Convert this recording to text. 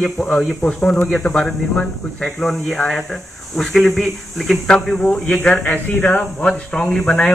ये पोस्टपोन हो गया था भारत निर्माण, कुछ साइक्लोन ये आया था उसके लिए भी, लेकिन तब भी वो ये घर ऐसे ही रहा, बहुत स्ट्रांगली बनाए।